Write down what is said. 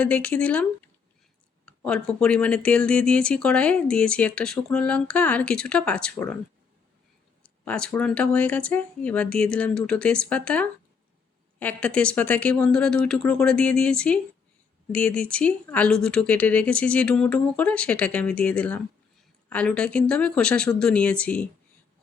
দেখিয়ে দিলাম। অল্প পরিমাণে তেল দিয়ে দিয়েছি কড়াইয়ে, দিয়েছি একটা শুকনো লঙ্কা আর কিছুটা পাঁচফোড়ন। পাঁচফোড়নটা হয়ে গেছে। এবার দিয়ে দিলাম দুটো তেজপাতা। একটা তেজপাতাকে বন্ধুরা দুই টুকরো করে দিয়ে দিয়েছি। দিয়ে দিচ্ছি আলু দুটো কেটে রেখেছি যে ডুমো ডুমো করে, সেটাকে আমি দিয়ে দিলাম। আলুটা কিন্তু আমি খোসা শুদ্ধ নিয়েছি।